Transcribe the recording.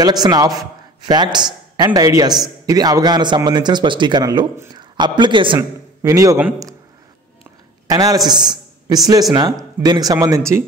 Selection of facts and ideas, ఇది అవగాహన సంబంధించిన స్పష్టీకరణలు. అప్లికేషన్ వినియోగం. అనాలిసిస్ విశ్లేషణ, దీనికి సంబంధించి.